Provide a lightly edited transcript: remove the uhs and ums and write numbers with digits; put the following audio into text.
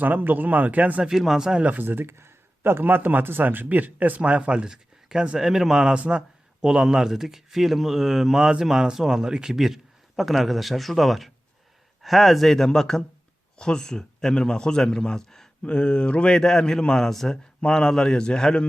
Sana 9 mana. Kendisine fiil manasına en lafız dedik. Bakın madde madde saymışım. 1. Esma efal dedik. Kendisine emir manasına olanlar dedik. Fiil mazi manasına olanlar. 2, 1. Bakın arkadaşlar şurada var. He Zeyden bakın. Huzu emir manası. Huz emir manası. Ruveyde emhil manası. Manaları yazıyor. Helüm.